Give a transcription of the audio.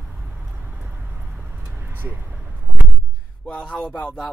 Sì. Well, how about that?